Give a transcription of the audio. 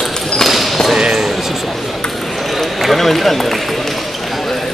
Sí. Ganó Beltrán.